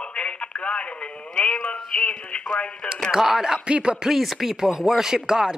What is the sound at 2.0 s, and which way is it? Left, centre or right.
Speech, left.